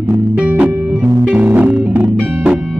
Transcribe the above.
(no speech)